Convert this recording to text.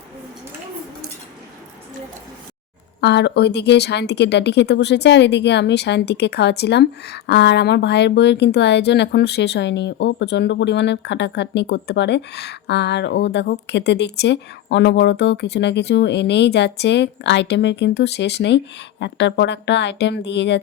আর ওইদিকে সায়ন্তিকের ড্যাডি খেতে বসেছে, আর এদিকে আমি সায়ন্তিককে খাওয়াচ্ছিলাম। আর আমার ভাইয়ের বউয়ের কিন্তু আয়োজন এখনও শেষ হয়নি, ও প্রচণ্ড পরিমাণের খাটাখাটনি করতে পারে। আর ও দেখো খেতে দিচ্ছে, অনবরত কিছু না কিছু এনেই যাচ্ছে, আইটেমের কিন্তু শেষ নেই, একটার পর একটা আইটেম দিয়ে যাচ্ছে।